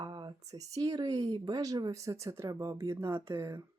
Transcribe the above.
Це сірий, бежевий, все це треба об'єднати.